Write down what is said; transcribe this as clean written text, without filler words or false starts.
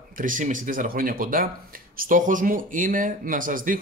3,5-4 χρόνια κοντά. Στόχος μου είναι να σας δείχνω.